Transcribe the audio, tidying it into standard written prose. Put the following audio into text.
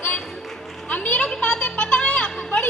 अमीरों की बातें पता है आपको, बड़ी।